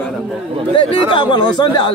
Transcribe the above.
Dike agwala Sọnde.